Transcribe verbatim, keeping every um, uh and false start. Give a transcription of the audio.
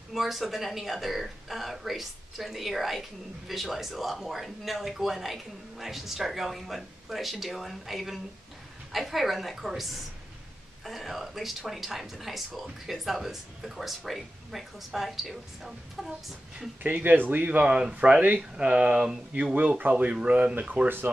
More so than any other uh, race during the year, I can visualize it a lot more and know like when I can, when I should start going, what, what I should do. And I even, I probably run that course, I don't know, at least twenty times in high school, because that was the course right, right close by too, so that helps. Okay, you guys leave on Friday. Um, you will probably run the course.